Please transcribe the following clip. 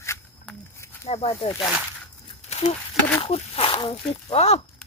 ได้บ่เจอจัน บ่ได้ขุดผาสิ โอ้